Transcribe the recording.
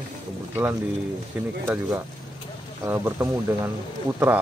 Kebetulan di sini kita juga bertemu dengan putra.